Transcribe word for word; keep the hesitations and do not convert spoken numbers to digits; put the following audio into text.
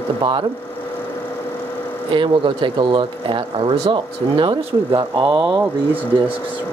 At the bottom, and we'll go take a look at our results. And notice we've got all these disks.